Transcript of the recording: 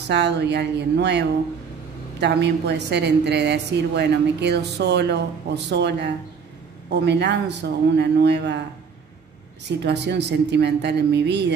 Pasado y alguien nuevo. También puede ser entre decir, bueno, me quedo solo o sola, o me lanzo una nueva situación sentimental en mi vida.